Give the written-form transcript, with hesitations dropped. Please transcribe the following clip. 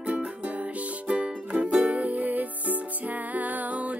Crush this town.